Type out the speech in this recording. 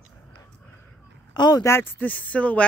Oh, that's the silhouette.